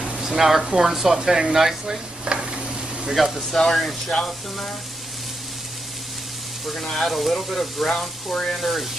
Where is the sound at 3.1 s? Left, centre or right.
Centre.